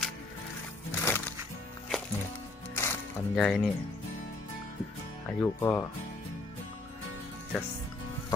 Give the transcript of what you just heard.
นะครับ นี่ ลำไยนี่ อายุก็ จะ